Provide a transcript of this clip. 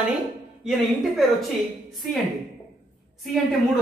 కానీ ఈయన ఇంటి పేరు వచ్చి సి అండి. సి అంటే మూడు.